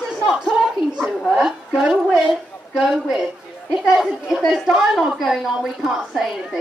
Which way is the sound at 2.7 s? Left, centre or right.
Centre.